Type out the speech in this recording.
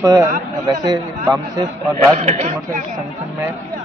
वैसे बामसेफ और भारत मुक्ति मोर्चा इस संगठन में।